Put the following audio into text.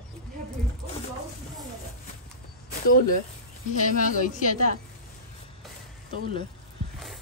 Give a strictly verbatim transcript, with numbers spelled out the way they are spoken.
တိုးလေဟဲမကချီတာတိုးလေ။